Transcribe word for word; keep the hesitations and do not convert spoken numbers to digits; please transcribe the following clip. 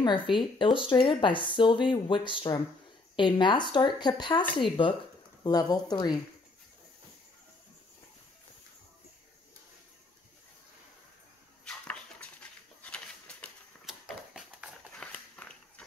Murphy, illustrated by Sylvie Wickstrom, a Math Start Capacity Book, Level three.